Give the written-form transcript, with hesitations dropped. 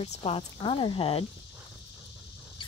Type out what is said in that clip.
Spots on her head.